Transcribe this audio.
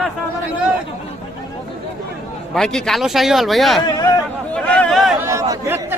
ভাই কি কালো শাহিওয়াল ভাইয়া?